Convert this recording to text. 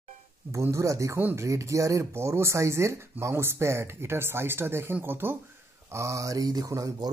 বন্ধুরা দেখুন, রেড গিয়ারের বড় সাইজের মাউস প্যাড, এটার সাইজটা দেখেন কত। আর এই দেখুন, আমি বড়